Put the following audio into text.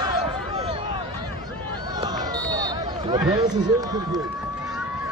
And the pass is incomplete.